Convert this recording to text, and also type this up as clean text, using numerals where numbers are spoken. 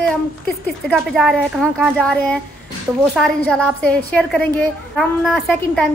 हम किस किस जगह पे जा रहे हैं, कहाँ कहाँ जा रहे हैं, तो वो सारे इंशाल्लाह आपसे शेयर करेंगे। हम ना सेकंड टाइम।